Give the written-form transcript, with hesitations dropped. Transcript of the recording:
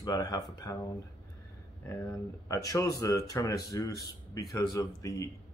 About a half a pound. And I chose the Terminus Zeus because of the